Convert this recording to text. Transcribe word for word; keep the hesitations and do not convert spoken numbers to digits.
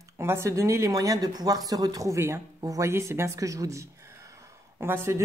On va se donner les moyens de pouvoir se retrouver. Hein. Vous voyez, c'est bien ce que je vous dis. On va se donner